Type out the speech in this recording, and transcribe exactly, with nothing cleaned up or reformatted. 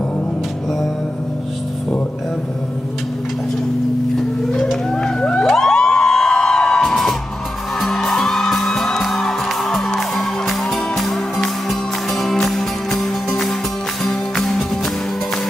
Won't last forever.